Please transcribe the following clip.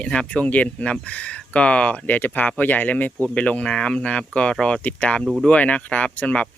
นะครับช่วงเย็นนะครับ ก็เดี๋ยวจะพาพ่อใหญ่และแม่พูนไปลงน้ำนะครับ ก็รอติดตามดูด้วยนะครับสำหรับ